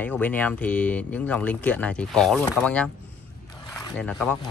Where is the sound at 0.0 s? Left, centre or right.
Centre.